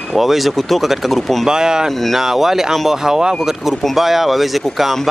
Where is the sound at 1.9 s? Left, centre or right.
Centre.